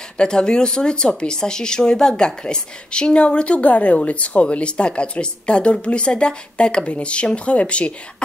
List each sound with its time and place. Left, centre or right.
0.2 s speech: left